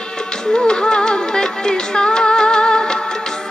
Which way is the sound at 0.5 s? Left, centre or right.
Centre.